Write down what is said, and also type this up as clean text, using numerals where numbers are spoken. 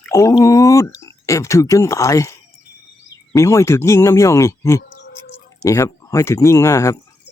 โอ้ เอฟถึกจนตาย มีห้อยถึกยิงนะพี่น้องนี่ นี่ นี่ครับ ห้อยถึกยิงมาครับ